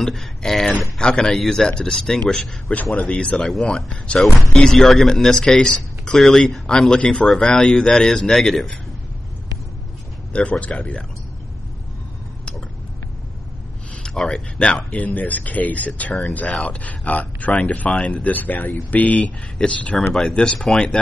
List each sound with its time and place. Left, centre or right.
0.0 s speech: centre
2.7 s speech: left
4.7 s speech: centre
10.6 s speech: left
14.0 s speech: centre
20.0 s speech: centre